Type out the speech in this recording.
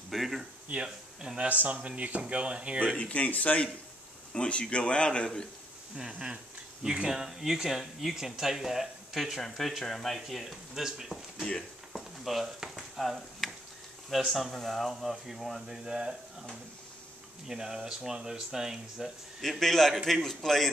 Bigger. Yep, and that's something you can go in here. But you can't save it once you go out of it. Mm-hmm. You can take that picture in picture and make it this big. Yeah. But that's something that I don't know if you want to do that. You know, that's one of those things that. It'd be like if he was playing.